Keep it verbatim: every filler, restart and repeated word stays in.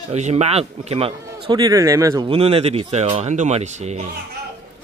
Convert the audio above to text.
여기 지금 막 이렇게 막 소리를 내면서 우는 애들이 있어요. 한두 마리씩.